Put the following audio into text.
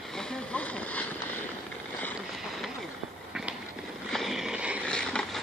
I can't go for it.